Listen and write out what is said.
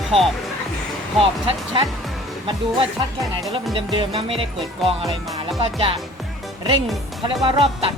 ขอบ ขอบชัดๆ มาดูว่าชัดแค่ไหนแต่รถมันเดิมๆนะไม่ได้เปิดกองอะไรมา แล้วก็จะ เร่งเขาเรียกว่ารอบตัด